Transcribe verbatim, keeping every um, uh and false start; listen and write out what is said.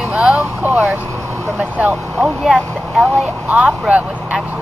Of course, for Mattel. Oh yes, the L A Opera was actually.